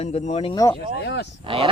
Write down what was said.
Good morning, no. Ayos, ayos. Ayan.